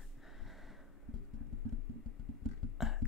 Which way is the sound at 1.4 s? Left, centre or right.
Right.